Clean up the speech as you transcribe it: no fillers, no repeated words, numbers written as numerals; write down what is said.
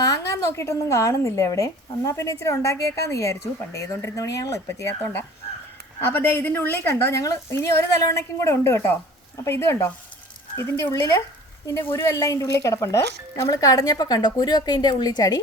വാങ്ങാൻ നോക്കിയിട്ടൊന്നും കാണുന്നില്ല എവിടെ. എന്നാൽ പിന്നെ ഇച്ചിരി ഉണ്ടാക്കിയേക്കാന്ന് വിചാരിച്ചു. പണ്ട് ചെയ്തുകൊണ്ടിരുന്ന പണിയാണല്ലോ, ഇപ്പം ചെയ്യാത്തോണ്ടാ. അപ്പോൾ ദേ ഇതിന്റെ ഉള്ളിൽ കണ്ടോ, ഞങ്ങൾ ഇനി ഒരു തലവണയ്ക്കും കൂടെ ഉണ്ട് കേട്ടോ. അപ്പോൾ ഇത് കണ്ടോ, ഇതിന്റെ ഉള്ളിൽ ഇതിന്റെ കുരുവെല്ലാം ഇതിന്റെ ഉള്ളിൽ കിടപ്പുണ്ട്. നമ്മൾ കടഞ്ഞപ്പോൾ കണ്ടോ കുരുവൊക്കെ ഇതിന്റെ ഉള്ളിൽ ചാടി.